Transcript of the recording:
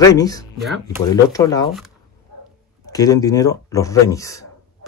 Remis. ¿Ya? Y por el otro lado quieren dinero los remis.